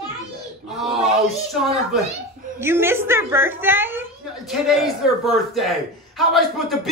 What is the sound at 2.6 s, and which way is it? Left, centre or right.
A man's voice, centre.